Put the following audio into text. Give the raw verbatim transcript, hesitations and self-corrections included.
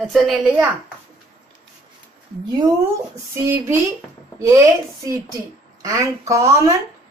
சொன்னேன் இல்லையா? U C B A C T and common.